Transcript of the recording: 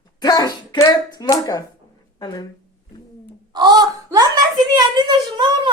Taş, kağıt, makas. Ananı. Aa, lan ben seni yendim de şuna vurma.